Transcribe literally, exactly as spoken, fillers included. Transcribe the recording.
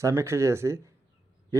సమీక్ష చేసి.